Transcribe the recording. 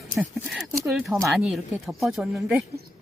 흙을 더 많이 이렇게 덮어줬는데.